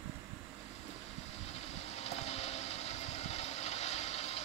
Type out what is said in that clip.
(no speech)